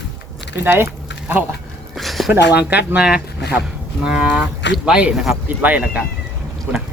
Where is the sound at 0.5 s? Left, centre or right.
Right.